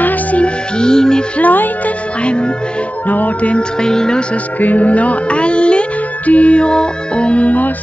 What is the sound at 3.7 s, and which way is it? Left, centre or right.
Music, centre.